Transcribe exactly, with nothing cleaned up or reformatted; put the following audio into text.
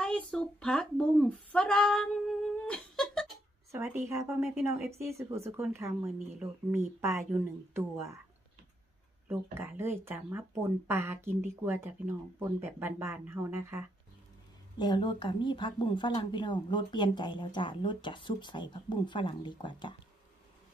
ซุปผักบุ้งฝรั่ง สวัสดีค่ะพ่อแม่พี่น้อง เอฟ ซี สุภูสุคนค่ะมื้อนี้โลดมีปลาอยู่หนึ่งตัว ลูกกะเลยจะมาป่นปลากินดีกว่าจ้ะพี่น้องป่นแบบบานๆเฮานะคะ แล้วโลดกะมีผักบุ้งฝรั่งพี่น้องโลดเปลี่ยนใจแล้วจ้ะโลดจะซุปใส่ผักบุ้งฝรั่งดีกว่าจ้ะ